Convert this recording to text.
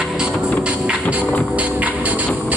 (no speech)